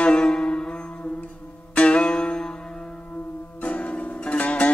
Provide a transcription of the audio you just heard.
(no speech)